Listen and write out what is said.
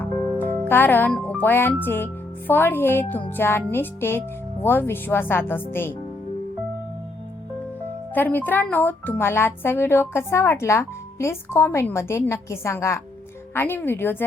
कारण उपायांचे फळ हे तुमच्या निष्ठेत व विश्वासात असते. तर मित्रांनो, तुम्हाला आजचा व्हिडिओ कसा वाटला प्लीज कॉमेंटमध्ये नक्की सांगा आणि व्हिडिओ जर